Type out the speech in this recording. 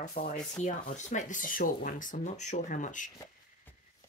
Clarifiers here. I'll just make this a short one because I'm not sure how much.